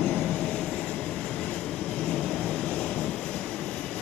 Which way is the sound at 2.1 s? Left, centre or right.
Centre.